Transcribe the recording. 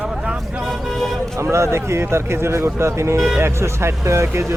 আমরা দেখি তার খেজুরের গুড়টা তিনি 160 টাকা কেজি।